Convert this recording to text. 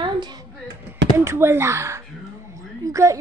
And voila, you got.